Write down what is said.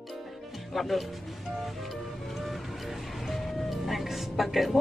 Lap dulu. Next, pakai.